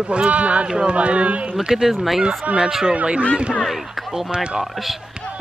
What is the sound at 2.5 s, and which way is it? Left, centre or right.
Speech, right.